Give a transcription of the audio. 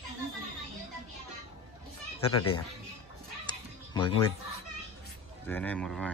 Rất là đẹp, mới nguyên. Dưới này một vài.